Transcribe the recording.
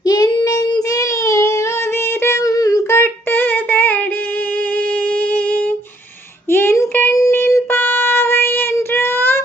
என் நெஞ்சில் உதிரம் கொட்டுதடி, என் கண்ணின் பாவை என்றோ.